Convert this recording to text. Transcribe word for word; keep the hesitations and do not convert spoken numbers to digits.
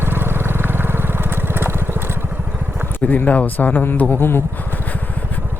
ഇതിന്റെ അവസാനം തോന്നുന്നു.